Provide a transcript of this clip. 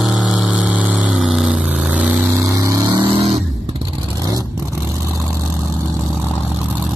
(no speech)